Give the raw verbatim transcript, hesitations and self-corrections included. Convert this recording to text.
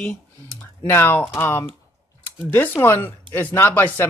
Now, um, this one is not by seven.